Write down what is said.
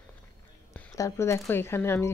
তারপরে দেখো এখানে আমি।